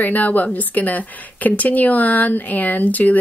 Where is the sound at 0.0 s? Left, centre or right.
Left.